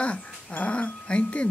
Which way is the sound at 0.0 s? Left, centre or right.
Left.